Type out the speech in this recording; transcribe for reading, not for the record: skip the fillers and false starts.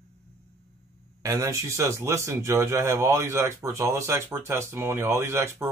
And then she says, listen, Judge, I have all these experts, all this expert testimony, all these expert